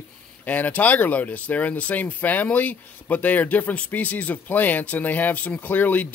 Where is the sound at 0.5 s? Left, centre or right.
Left.